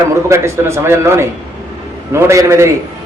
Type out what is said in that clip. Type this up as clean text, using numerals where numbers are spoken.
ముడుపు కట్టిస్తున్న సమయంలోని 108.